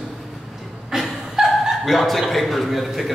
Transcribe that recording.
We all took papers and we had to pick.